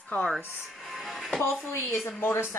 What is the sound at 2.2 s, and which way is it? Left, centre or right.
Speech, left.